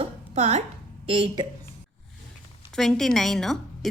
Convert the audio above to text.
Part 8 29.